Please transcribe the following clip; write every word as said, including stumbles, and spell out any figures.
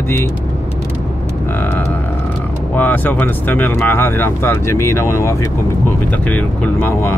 وسوف نستمر مع هذه الأمطار الجميلة ونوافيكم بتقرير كل ما هو.